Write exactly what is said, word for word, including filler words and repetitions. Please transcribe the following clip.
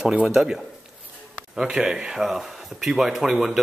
twenty-one W. Okay, uh, the P Y twenty-one